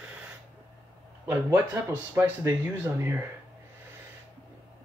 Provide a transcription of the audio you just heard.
Like, what type of spice did they use on here?